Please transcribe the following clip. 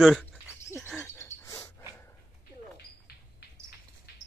Dur.